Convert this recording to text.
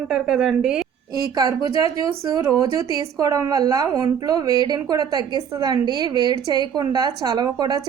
ఉంటారు కదండి. ఈ కర్బూజా జ్యూస్ రోజు తీసుకోవడం వల్ల ఒంట్లో వేడిని కూడా తగ్గిస్తుందండి. వేడి చేయకుండా చలవ కూడా.